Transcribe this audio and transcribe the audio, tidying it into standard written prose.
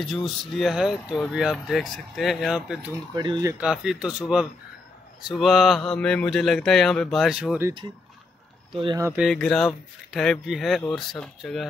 Juice लिया है। तो अभी आप देख सकते हैं यहाँ पे धुंध पड़ी हुई है काफ़ी। तो सुबह सुबह हमें मुझे लगता है यहाँ पे बारिश हो रही थी। तो यहाँ पे ग्राफ टाइप भी है और सब जगह।